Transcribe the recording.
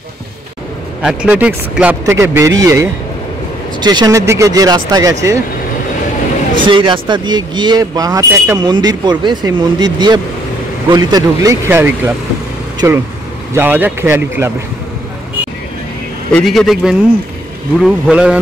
Athletics club থেকে বেরিয়ে স্টেশনের দিকে যে রাস্তা গেছে সেই রাস্তা দিয়ে গিয়ে বাঁ হাতে একটা মন্দির পড়বে, সেই মন্দির দিয়ে গলিতে ঢুকলেই খেয়ালি ক্লাব। চলুন যাওয়া যাক খেয়ালি ক্লাবে। এদিকে দেখবেন গুরু ভোলা।